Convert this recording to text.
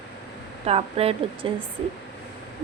Top rate వచ్చేసి.